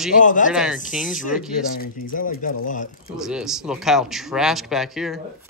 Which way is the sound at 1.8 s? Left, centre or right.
Left.